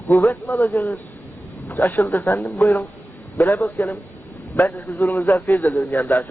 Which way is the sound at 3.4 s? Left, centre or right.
Left.